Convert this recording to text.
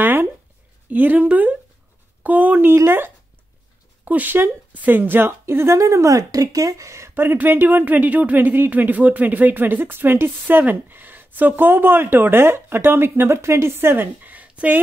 Man இரும்பு கோணில cushion செஞ்சான். இதுதானே நம்ம ட்ரிக்கு. பாருங்கள், 21, 22, 23, 24, 25, 26, 27. So கோபால்ட்டோட atomic number 27. So.